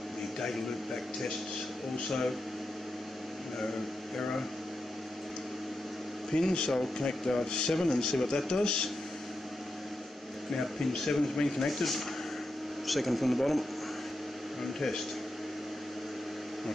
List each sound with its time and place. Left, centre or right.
2.0 s speech: centre
6.3 s speech: left
10.5 s speech: left; by 13.7 s centre
14.6 s speech: centre